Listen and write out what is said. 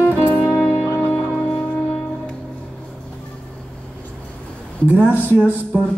Gràcies per